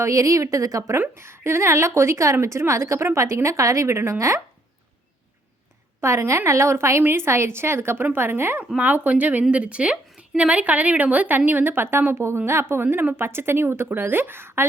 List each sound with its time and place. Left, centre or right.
0.0 s a woman's voice: right
0.9 s a woman's voice: right
6.0 s a woman's voice: right